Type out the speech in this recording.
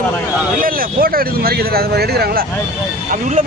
இல்லை இல்லை, ஃபோட்டோ எடுக்கிற மாதிரி அது மாதிரி எடுக்கிறாங்களா? அப்படி உள்ள.